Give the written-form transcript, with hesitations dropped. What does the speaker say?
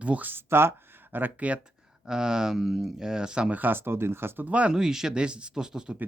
200 ракет саме Х-101, Х-102, ну і ще десь 100-150.